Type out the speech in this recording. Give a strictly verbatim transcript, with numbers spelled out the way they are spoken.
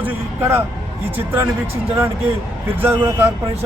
ఇక్కడ ఈ చిత్రాన్ని వీక్షించడానికి పీర్జాదిగూడ కార్పొరేషన్.